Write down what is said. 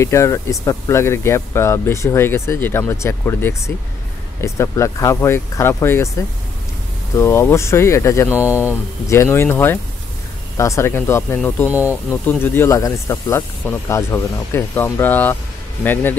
এটার spark প্লাগের gap বেশি হয়ে গেছে, যেটা আমরা চেক করে দেখছি স্পার্ক প্লাগ খারাপ হয়ে গেছে। তো অবশ্যই এটা যেন জেনুইন হয়, তাছাড়া কিন্তু আপনি নতুন যদিও লাগান স্পার্ক প্লাগ কোনো কাজ হবে না। ওকে, তো আমরা ম্যাগনেট।